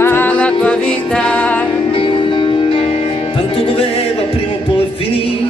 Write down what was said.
La tua vita. Tanto doveva prima o poi finire.